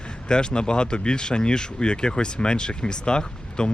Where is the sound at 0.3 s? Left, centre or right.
Left.